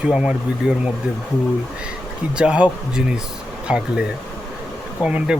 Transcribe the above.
আমার ভিডিওর মধ্যে ভুল কি যা হোক জিনিস থাকলে কমেন্টে।